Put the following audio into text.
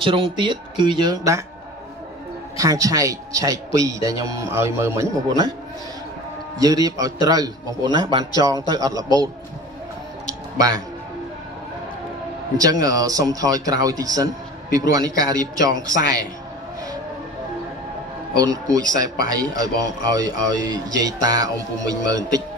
ជ្រុងទៀតគឺយើងដាក់ខាងឆែកឆែក2ដែលខ្ញុំឲ្យមើលមិញបងប្អូនណាយើងរៀបឲ្យត្រូវបងប្អូនណាបានចងទៅអត់របូតបាទអញ្ចឹងសុំថយក្រោយតិចសិនពីព្រោះអានេះការរៀបចងខ្សែអូនគួចខ្សែប៉ៃឲ្យបងឲ្យយាយតាអ៊ំពូមីងមើលបន្តិច។